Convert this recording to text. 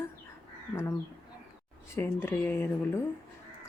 మనం సేంద్రియ ఎరువులు.